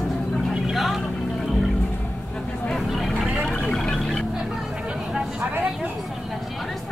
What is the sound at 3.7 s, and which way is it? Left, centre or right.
Music, centre.